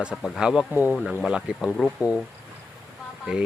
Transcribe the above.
Sa paghawak mo ng malaki pang grupo, eh,